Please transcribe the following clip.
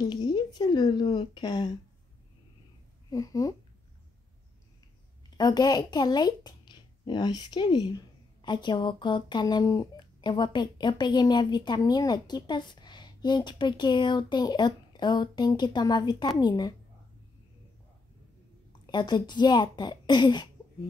Delícia, Luluca. Uhum. Alguém quer leite? Eu acho que ele. Aqui eu vou colocar na... Eu peguei minha vitamina aqui, gente, porque eu tenho que tomar vitamina. Eu tô de dieta.